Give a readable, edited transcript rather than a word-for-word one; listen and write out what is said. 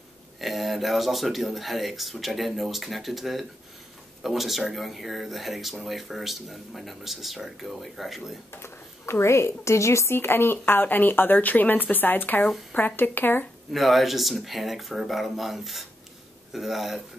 And I was also dealing with headaches, which I didn't know was connected to it. But once I started going here, the headaches went away first, and then my numbness has started to go away gradually. Great. Did you seek out any other treatments besides chiropractic care? No, I was just in a panic for about a month that